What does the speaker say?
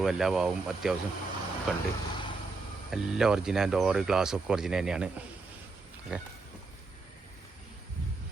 എല്ലാ ഭാഗവും അത്യാവശ്യം ഒക്കെ ഉണ്ട്. എല്ലാം ഒറിജിനൽ, ഡോറ് ഗ്ലാസ്സൊക്കെ ഒറിജിനൽ തന്നെയാണ്. ഓക്കെ.